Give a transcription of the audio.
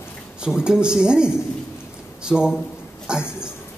So we couldn't see anything. So I